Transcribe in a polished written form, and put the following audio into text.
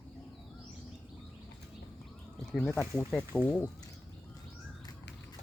ไอ้พิมพ์ไม่กัดกูเสร็จกู